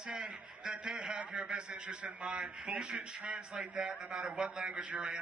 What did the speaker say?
Say that they have your best interest in mind. You can translate that no matter what language you're in.